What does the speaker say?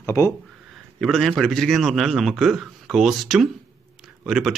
അപ്പോൾ ഇവിടെ ഞാൻ പഠിപ്പിച്ചിരിക്കുന്നതെന്ന് പറഞ്ഞാൽ നമുക്ക് കോസ്റ്റും ഒരു